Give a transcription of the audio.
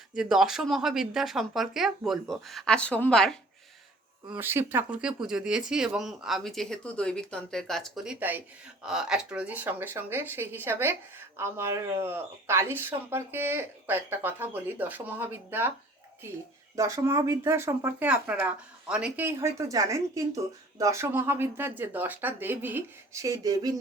যে দশমহাবিদ্যা সম্পর্কে বলবো। আর সোমবার শিব ঠাকুরকে পুজো দিয়েছি এবং আমি যেহেতু দৈবিক তন্ত্রের কাজ করি, তাই অ্যাস্ট্রোলজির সঙ্গে সঙ্গে সেই হিসাবে আমার কালীর সম্পর্কে কয়েকটা কথা বলি। দশমহাবিদ্যা কি? দশমহাবিদ্যা সম্পর্কে আপনারা অনেকেই হয়তো জানেন, কিন্তু দশমহাবিদ্যার যে 10টা দেবী, সেই দেবীর